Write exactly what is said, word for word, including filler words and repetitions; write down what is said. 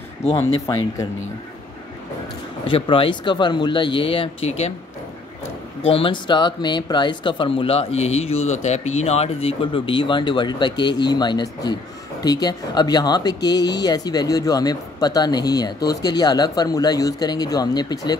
वो हमने फाइंड करनी है। अच्छा, प्राइस का फार्मूला ये है, ठीक है। कॉमन स्टॉक में प्राइस का फार्मूला यही यूज़ होता है, P naught is equal to D one divided by K E minus G, ठीक है। अब यहाँ पे के ई ऐसी वैल्यू जो हमें पता नहीं है, तो उसके लिए अलग फार्मूला यूज़ करेंगे जो हमने पिछले।